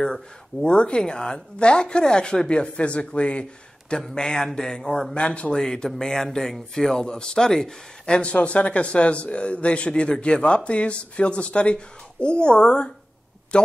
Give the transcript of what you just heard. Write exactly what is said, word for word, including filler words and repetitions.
Working on, that could actually be a physically demanding or mentally demanding field of study. And so Seneca says uh, they should either give up these fields of study or